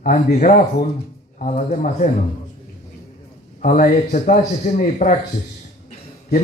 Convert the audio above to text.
Αντιγράφουν, αλλά δεν μαθαίνουν. Αλλά οι εξετάσεις είναι οι πράξεις. Και